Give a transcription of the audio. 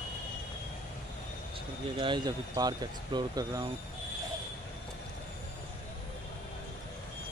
चलिए गाइस, अभी park explore कर रहा हूँ।